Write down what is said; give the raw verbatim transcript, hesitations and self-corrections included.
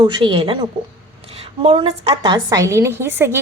संशय यायला नको. म्हणूनच आता सायलीने ही सगळी.